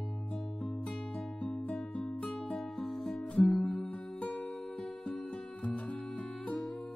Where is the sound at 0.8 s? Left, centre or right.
Left.